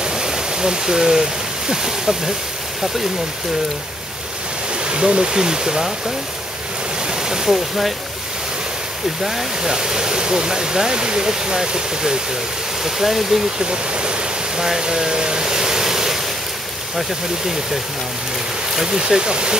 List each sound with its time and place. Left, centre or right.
0.0 s pink noise: right
1.7 s speech: centre
4.8 s speech: right
7.1 s ocean: right
7.4 s speech: centre
9.6 s speech: right
12.8 s speech: centre
13.6 s speech: right
14.6 s speech: centre
18.9 s speech: right